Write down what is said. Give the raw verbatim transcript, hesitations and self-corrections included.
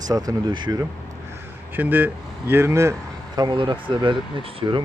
Tesisatını döşüyorum. Şimdi yerini tam olarak size belirtmek istiyorum.